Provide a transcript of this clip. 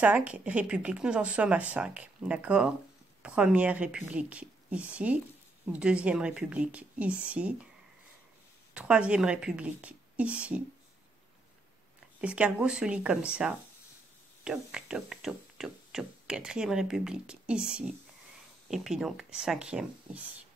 5 républiques, nous en sommes à 5, d'accord? Première république ici, deuxième république ici, troisième république ici. L'escargot se lit comme ça. Toc, toc, toc, toc, toc. Quatrième république ici. Et puis donc cinquième ici.